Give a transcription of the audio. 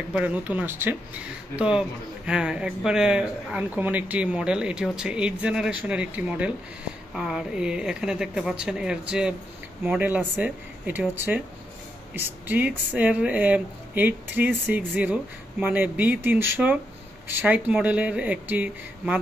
একবারে নতুন আসছে। তো হ্যাঁ, একবারে আনকমন একটি মডেল। এটি হচ্ছে 8 জেনারেশনের একটি মডেল। আর এখানে দেখতে পাচ্ছেন এর যে মডেল আছে এটি হচ্ছে স্ট্রিক্স এর 8360, মানে B360 মডেলের একটি।